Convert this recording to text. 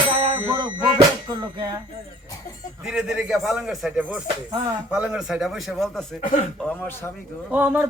বড় বউ করলো কে? ধীরে ধীরে গিয়ে পালঙ্গের সাইডে বসছে। হ্যাঁ। পালঙ্গের সাইডে বসে বলতেছে, ও আমার স্বামী গো, ও আমার।